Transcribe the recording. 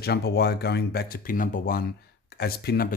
Jumper wire going back to pin number 1, as pin number